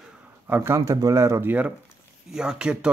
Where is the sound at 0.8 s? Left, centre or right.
Right.